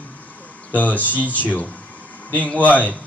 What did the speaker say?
的需求。另外，